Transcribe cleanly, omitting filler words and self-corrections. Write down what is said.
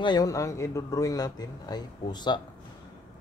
Ngayon, ang idodrawing natin ay pusa.